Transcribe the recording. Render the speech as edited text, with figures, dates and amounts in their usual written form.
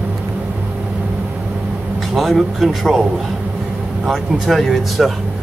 Climate control. I can tell you it's